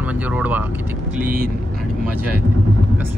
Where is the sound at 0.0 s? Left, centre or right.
Centre.